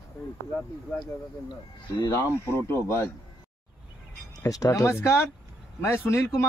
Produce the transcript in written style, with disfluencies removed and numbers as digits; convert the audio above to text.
Shri Ram proto बज। नमस्कार, मैं सुनील कुमार।